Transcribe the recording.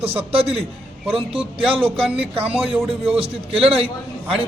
सत्ता दिली, परंतु त्या लोकांनी कामं एवढे व्यवस्थित केले नाही आणि.